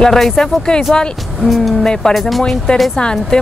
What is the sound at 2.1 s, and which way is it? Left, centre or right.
Speech, centre.